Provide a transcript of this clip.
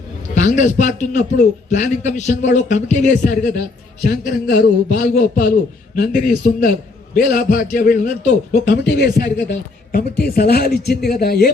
Congress party ఉన్నప్పుడు planning commission వాళ్ళు committee వేశారు కదా. శంకరం గారు, బాల్గోపాలు, నందిని సుందర్, బేలా భాటియా వీళ్ళందరితో ఒక కమిటీ వేశారు కదా. కమిటీ సలహాలు ఇచ్చింది కదా. ఏ